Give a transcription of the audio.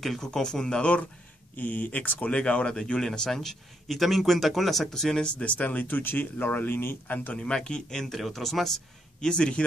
El cofundador y ex colega ahora de Julian Assange, y también cuenta con las actuaciones de Stanley Tucci, Laura Linney, Anthony Mackie, entre otros más, y es dirigida